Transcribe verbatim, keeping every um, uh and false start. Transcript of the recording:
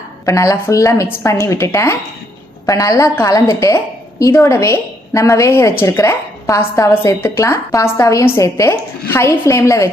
இப்போ நல்லா ஃபுல்லாக மிக்ஸ் பண்ணி விட்டுட்டேன். இப்போ நல்லா கலந்துட்டு இதோடவே நம்ம வேக வச்சிருக்கிற பாஸ்தாவை சேர்த்துக்கலாம். பாஸ்தாவையும் சேர்த்து ஹை ஃப்ளேமில்.